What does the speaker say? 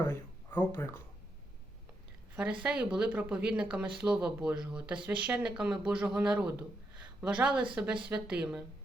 Раю, а в пекло. Фарисеї були проповідниками Слова Божого та священниками Божого народу, вважали себе святими.